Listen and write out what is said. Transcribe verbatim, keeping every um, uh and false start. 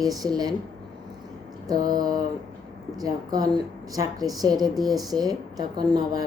দিয়েছিলেন। তো যখন চাকরি ছেড়ে দিয়েছে তখন নবাব।